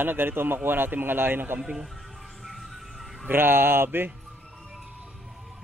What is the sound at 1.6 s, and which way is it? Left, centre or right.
Speech, centre.